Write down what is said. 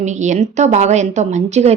మీకు ఎంతో బాగా ఎంతో మంచిగా.